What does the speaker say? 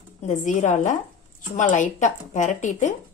இந்த ஜீரால சும்மா லைட்டாக பெரட்டிட்டு.